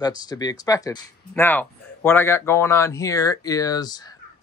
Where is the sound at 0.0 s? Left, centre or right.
Centre.